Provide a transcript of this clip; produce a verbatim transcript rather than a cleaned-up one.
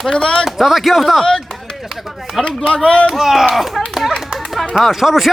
দেখা যাক। চাচা, কি অবস্থা? ফারুক, দোয়া কর। হ্যাঁ, সর্বশেষ।